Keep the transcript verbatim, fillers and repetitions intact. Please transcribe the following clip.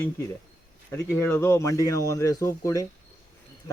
Link ಇದೆ. ಅದಕ್ಕೆ ಹೇಳೋದು, ಮಂಡಿಗೆ ನೋವು ಅಂದರೆ ಸೂಪ್ ಕುಡಿ.